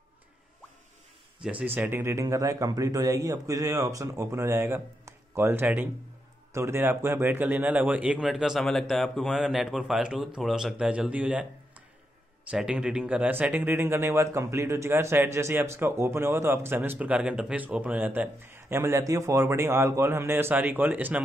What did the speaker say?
जैसे ही setting reading कर रहा है कंप्लीट हो जाएगी, आपको जो है ऑप्शन ओपन हो जाएगा कॉल सेटिंग। थोड़ी देर आपको यहाँ वेट कर लेना है, लगभग 1 मिनट का समय लगता है आपको। वहाँ अगर नेटवर्क फास्ट हो तो थोड़ा हो सकता है जल्दी हो जाए। सेटिंग रीडिंग कर रहा है, सेटिंग रीडिंग करने के बाद कंप्लीट हो चुका है। सेट जैसे ही आप इसका ओपन होगा तो आपके सामने इस प्रकार का इंटरफेस ओपन हो जाता है। यहाँ मिल जाती है forwarding all call, हमने सारी कॉल इस नंबर।